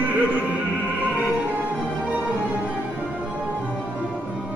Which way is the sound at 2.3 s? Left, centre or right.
Right.